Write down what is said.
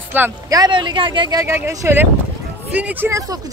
Aslan. Gel böyle, gel gel gel gel gel şöyle. Suyun içine sokacağım.